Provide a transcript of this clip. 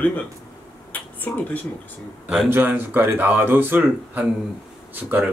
걸리면 술로 대신 먹겠습니다. 안주 한 숟갈이 나와도 술 한 숟갈을.